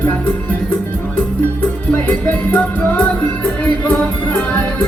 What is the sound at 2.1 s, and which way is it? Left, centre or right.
Music, left.